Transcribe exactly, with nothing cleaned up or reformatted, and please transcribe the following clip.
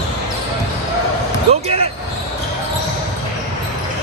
Go get it!